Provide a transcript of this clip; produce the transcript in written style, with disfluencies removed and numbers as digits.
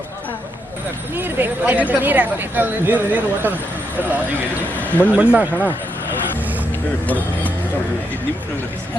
ನೀರು ಬೇಕು, ನೀರು ಹಾಕ್ಬೇಕು. ಮಣ್ಣು ಮಣ್ಣು ಹಾಕೋಣ. ನಿಮ್ಮ ಪ್ರೋಗ್ರಾಮ್.